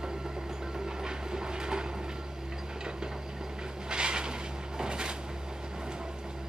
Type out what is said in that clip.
(no speech)